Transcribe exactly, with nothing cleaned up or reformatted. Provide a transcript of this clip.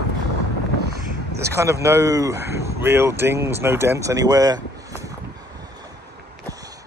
There's kind of no real dings, no dents anywhere.